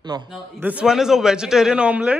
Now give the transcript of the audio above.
No. No, this one is a vegetarian omelette.